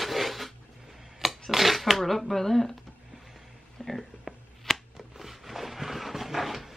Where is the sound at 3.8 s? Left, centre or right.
Centre.